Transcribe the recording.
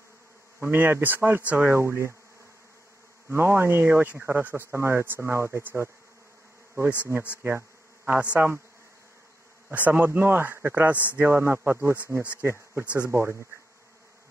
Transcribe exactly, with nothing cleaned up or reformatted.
У меня бесфальцевые ульи, но они очень хорошо становятся на вот эти вот лысиневские. А сам, само дно как раз сделано под лысиневский пыльцесборник.